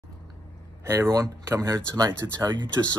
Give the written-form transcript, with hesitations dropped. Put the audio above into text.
Hey everyone, come here tonight to tell you to